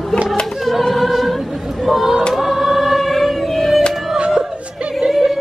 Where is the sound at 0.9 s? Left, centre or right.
Centre.